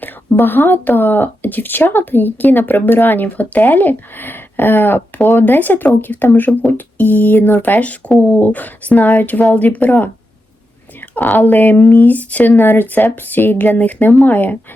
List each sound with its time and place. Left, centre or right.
0.0 s speech: left
11.3 s speech: left